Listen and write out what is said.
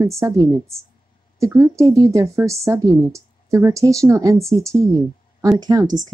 Subunits. The group debuted their first subunit, the rotational NCTU, on account is.